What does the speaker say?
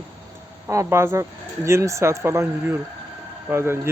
Ama bazen 20 saat falan yürüyorum. Bazen.